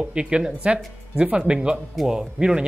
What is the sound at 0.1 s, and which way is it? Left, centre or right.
Speech, centre.